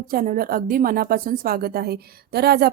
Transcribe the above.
चॅनलवर अगदी मनापासून स्वागत आहे. तर आज.